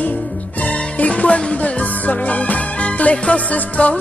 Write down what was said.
Y cuando el sol lejos se esconde.